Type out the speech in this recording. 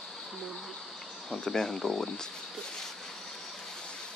哦，这边很多蚊子。